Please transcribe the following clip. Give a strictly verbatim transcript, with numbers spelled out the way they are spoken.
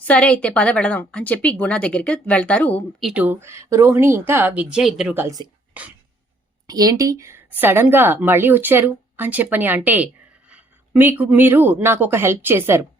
సరే అయితే పద వెళదాం అని చెప్పి గుణ దగ్గరికి వెళ్తారు ఇటు రోహిణి ఇంకా విద్య ఇద్దరు కలిసి. ఏంటి సడన్ గా మళ్ళీ వచ్చారు అని చెప్పని అంటే, మీకు మీరు నాకు ఒక హెల్ప్ చేశారు.